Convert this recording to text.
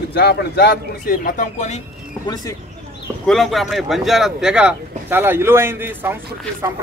आपण जात कुणसी मतम कोनी, कुणसी కులం कोनी, आपणे बंजारा తెగ చాలా విలువైంది, సంస్కృతి.